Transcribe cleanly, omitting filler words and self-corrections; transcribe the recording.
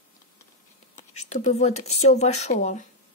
Чтобы вот все вошло.